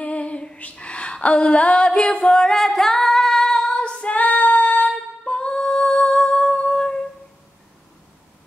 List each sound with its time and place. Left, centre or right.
0.0 s a sound: left
0.7 s female singing: left
5.2 s humming: centre